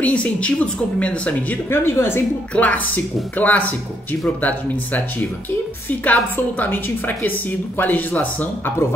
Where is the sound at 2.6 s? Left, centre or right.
Left.